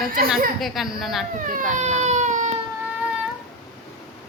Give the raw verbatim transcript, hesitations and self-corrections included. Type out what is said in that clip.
হচ্ছে নাটুকে কান্না, নাটুকে কান্না।